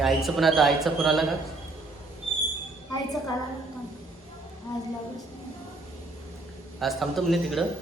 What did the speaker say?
आईचं पण आता आईचा फोन आला का? आईचा काल आला होता. आज लागलंच नाही. आज थांबतो म्हणे तिकडं.